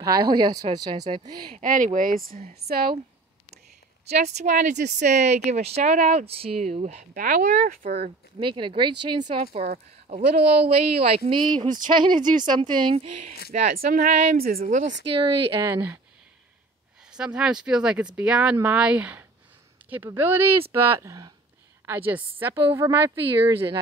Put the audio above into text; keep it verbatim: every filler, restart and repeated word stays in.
Pile, yeah, that's what I was trying to say. Anyways, so just wanted to say, give a shout out to Bauer for making a great chainsaw for a little old lady like me who's trying to do something that sometimes is a little scary and sometimes feels like it's beyond my capabilities, but I just step over my fears and